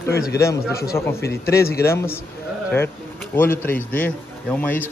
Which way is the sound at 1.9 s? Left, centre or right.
Centre.